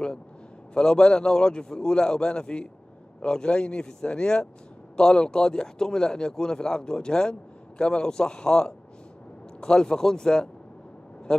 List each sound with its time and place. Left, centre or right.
0.7 s speech: centre